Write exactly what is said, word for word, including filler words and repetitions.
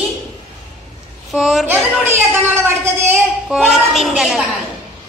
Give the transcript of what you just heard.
Four. எதனுடைய கன அளவு அடுத்தது? கோளத்தின் கன அளவு.